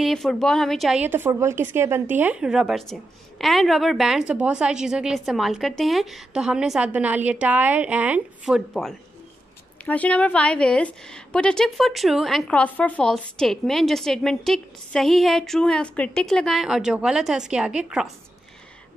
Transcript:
लिए फुटबॉल हमें चाहिए, तो फुटबॉल किसके बनती है? रबर से। And rubber bands तो बहुत सारी चीज़ों के लिए इस्तेमाल करते हैं, तो हमने साथ बना लिया tyre and football. Question number 5 is put a tick for true and cross for false statement. जो स्टेटमेंट टिक सही है, ट्रू है, उसके टिक लगाएं और जो गलत है उसके आगे क्रॉस।